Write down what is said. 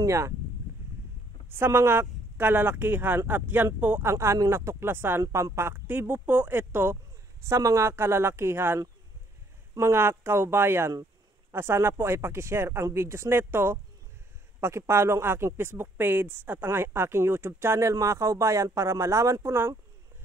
Niya sa mga kalalakihan, at yan po ang aming natuklasan, pampaaktibo po ito sa mga kalalakihan, mga kaubayan. Sana po ay pakishare ang videos nito, pakipollow ang aking Facebook page at ang aking YouTube channel, mga kaubayan, para malaman po ng